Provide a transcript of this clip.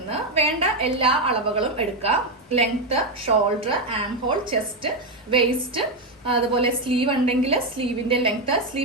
വേണ്ട എല്ലാ അളവുകളും എടുക്കുക. Length, shoulder, arm hole, chest, waist, അതുപോലെ സ്ലീവ് ഉണ്ടെങ്കിൽ സ്ലീവിന്റെ ലെങ്ത്.